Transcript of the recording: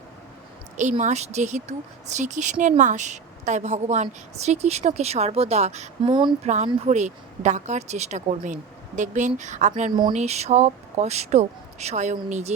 এই মাস যেহেতু শ্রীকৃষ্ণের মাস, তাই ভগবান শ্রীকৃষ্ণকে সর্বদা মন প্রাণ ভরে ডাকার চেষ্টা করবেন। দেখবেন আপনার মনের সব কষ্ট স্বয়ং নিজে।